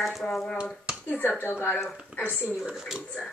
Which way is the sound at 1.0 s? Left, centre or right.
Left.